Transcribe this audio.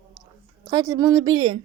Sadece bunu bilin.